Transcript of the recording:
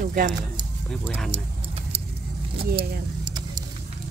Găm. Mấy bụi hành này. Ve ra.